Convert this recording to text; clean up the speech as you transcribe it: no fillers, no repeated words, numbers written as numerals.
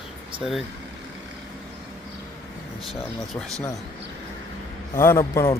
سالي ان شاء الله توحشناه. أنا با.